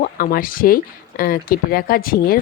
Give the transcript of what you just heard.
আমার সেই কেটে রাখা ঝিঙের।